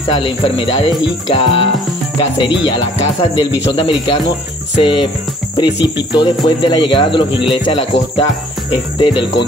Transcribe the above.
Enfermedades y cacería. La caza del bisonte americano se precipitó después de la llegada de los ingleses a la costa este del continente.